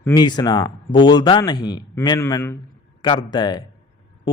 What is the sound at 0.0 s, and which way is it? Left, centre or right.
Speech, centre.